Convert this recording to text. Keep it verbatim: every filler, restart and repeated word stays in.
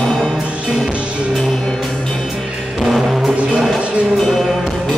She said,